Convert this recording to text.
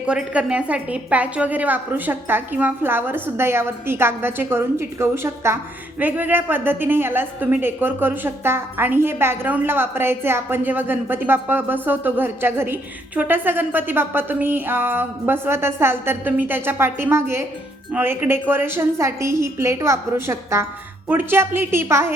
Decorate करण्यासाठी patch वगैरे वापरू शकता किंवा फ्लावरसुद्धा यावरती कागदाचे करून चिटकवू शकता. वेगवेगळ्या पद्धतीने यालाच तुम्ही डेकोर करू शकता. आणि हे बॅकग्राऊंडला वापरायचे. आपण जेव्हा गणपती बाप्पा बसवतो घरच्या घरी, छोटासा गणपती बाप्पा तुम्ही बसवत असाल तर तुम्ही त्याच्या पाठीमागे एक डेकोरेशनसाठी ही प्लेट वापरू शकता. पुढची आपली टीप आहे.